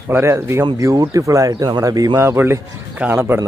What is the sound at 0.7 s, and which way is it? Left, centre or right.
Speech, right.